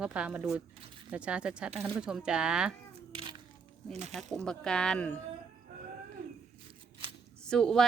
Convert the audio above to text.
ก็พามาดู ช้าๆชัดๆนะคะท่านผู้ชมจ๋า นี่นะคะกลุ่มประกัน สุว